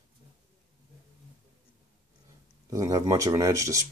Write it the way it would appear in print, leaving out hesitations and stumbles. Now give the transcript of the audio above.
Doesn't have much of an edge to